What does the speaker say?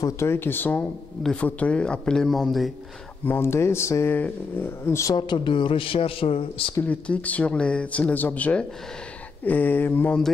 Fauteuils qui sont des fauteuils appelés mandés. Mandé, c'est une sorte de recherche squelettique sur les objets. Et mandé.